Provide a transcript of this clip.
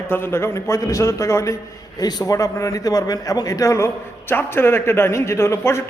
টাকা, উনি 45,000 টাকা হলেই এই সোফাটা আপনারা নিতে পারবেন। এবং এটা হলো 4 চেয়ারের একটা ডাইনিং, যেটা হলো 65।